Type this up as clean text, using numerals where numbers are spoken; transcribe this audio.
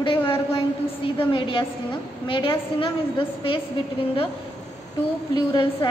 Today we are going to see the mediastinum. Mediastinum is the space between the two pleural